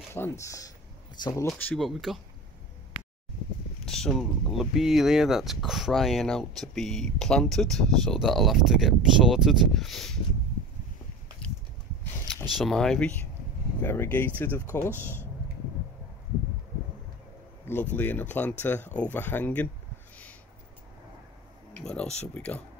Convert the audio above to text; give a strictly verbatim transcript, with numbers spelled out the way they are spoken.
Plants. Let's have a look, see what we got. Some lobelia that's crying out to be planted, so that'll have to get sorted. Some ivy, variegated of course. Lovely in a planter, overhanging. What else have we got?